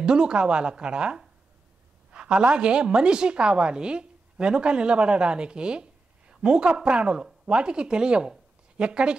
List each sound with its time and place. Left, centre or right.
0.0 s a woman's voice: centre